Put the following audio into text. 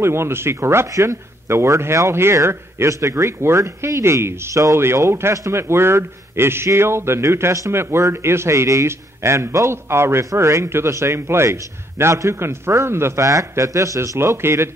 One to see corruption. The word hell here is the Greek word Hades. So the Old Testament word is Sheol, the New Testament word is Hades, and both are referring to the same place. Now, to confirm the fact that this is located